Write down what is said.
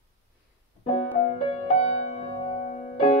(no speech)